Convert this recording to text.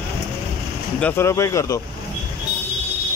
10 रुपये कर दो।